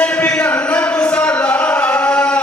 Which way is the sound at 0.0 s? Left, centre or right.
Centre.